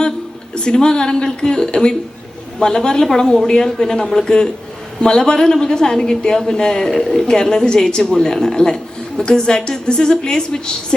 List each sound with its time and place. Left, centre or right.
0.5 s a woman's voice: left